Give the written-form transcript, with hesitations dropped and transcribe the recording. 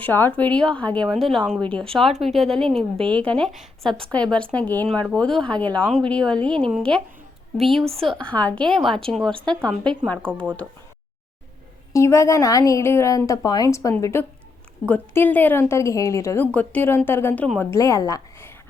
Short video ಹಾಗೆ ಒಂದು long video. Short ವಿಡಿಯೋದಲ್ಲಿ ನೀವು ಬೇಗನೆ ಸಬ್ಸ್ಕ್ರೈಬರ್ಸ್ನ ಗೇನ್ ಮಾಡ್ಬೋದು. ಹಾಗೆ ಲಾಂಗ್ ವಿಡಿಯೋ ಅಲ್ಲಿ ನಿಮಗೆ ವ್ಯೂಸ್ ಹಾಗೆ ವಾಚಿಂಗ್ ಅವರ್ಸ್ನ ಕಂಪ್ಲೀಟ್ ಮಾಡ್ಕೋಬೋದು. ಇವಾಗ ನಾನು ಹೇಳಿರೋಂಥ ಪಾಯಿಂಟ್ಸ್ ಬಂದುಬಿಟ್ಟು ಗೊತ್ತಿಲ್ಲದೆ ಇರೋಂಥವ್ರಿಗೆ ಹೇಳಿರೋದು, ಗೊತ್ತಿರೋಂಥವ್ರಿಗಂತೂ ಮೊದಲೇ ಅಲ್ಲ.